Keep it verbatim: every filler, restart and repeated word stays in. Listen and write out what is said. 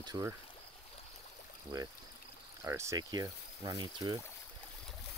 Tour with our acequia running through it.